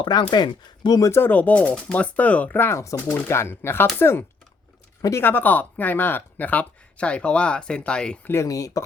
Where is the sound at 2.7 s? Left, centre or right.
Left.